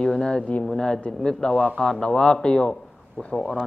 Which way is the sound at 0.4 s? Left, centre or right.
Left.